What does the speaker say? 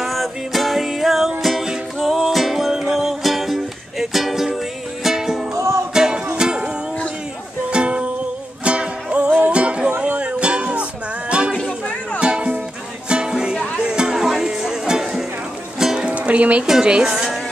What are you making, Jace?